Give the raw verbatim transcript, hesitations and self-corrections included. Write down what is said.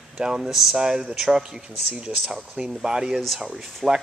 Down this side of the truck, you can see just how clean the body is, how reflective.